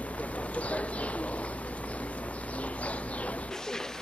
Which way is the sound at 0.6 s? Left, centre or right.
Left.